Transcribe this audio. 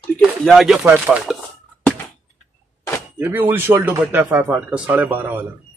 ठीक है, यह आ गया 5 पार्ट, ये भी उल शॉल दुपट्टा है 5 पार्ट का, 12.5 वाला।